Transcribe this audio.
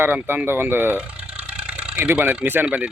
ಅಂತಂದು ಒಂದು ಇದು ಬಂದೈತಿ, ಮಿಷನ್ ಬಂದಿದೆ.